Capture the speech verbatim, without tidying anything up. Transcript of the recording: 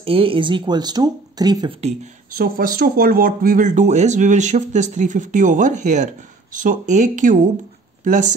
A is equals to three fifty. So first of all, what we will do is we will shift this three fifty over here. So a cube plus